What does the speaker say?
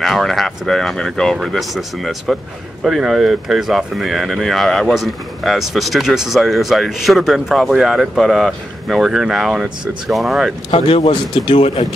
Hour and a half today, and I'm going to go over this, this, and this. But you know, it pays off in the end. And you know, I wasn't as fastidious as I should have been probably at it. But you know, we're here now, and it's going all right. How good was it to do it again?